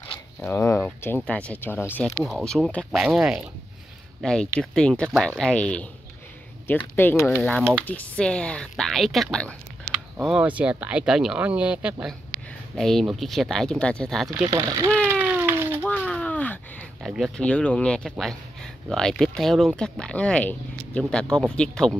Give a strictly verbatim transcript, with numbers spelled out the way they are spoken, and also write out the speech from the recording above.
Ồ, chúng ta sẽ cho đội xe cứu hộ xuống các bạn ơi. Đây, trước tiên các bạn, đây. Trước tiên là một chiếc xe tải các bạn. Ồ, xe tải cỡ nhỏ nha các bạn. Đây, một chiếc xe tải chúng ta sẽ thả xuống trước các bạn. Wow, wow. Đã rớt xuống dưới luôn nha các bạn. Rồi tiếp theo luôn các bạn ơi, chúng ta có một chiếc thùng.